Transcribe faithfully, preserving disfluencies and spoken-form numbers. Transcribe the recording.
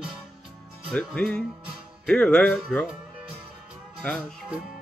Let me hear that drawl. I spent.